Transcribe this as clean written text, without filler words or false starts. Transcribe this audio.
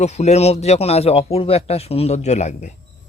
ফুলের মধ্যে যখন আসবে অপূর্ব একটা সৌন্দর্য লাগবে।